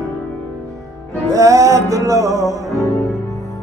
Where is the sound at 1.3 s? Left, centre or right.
Right.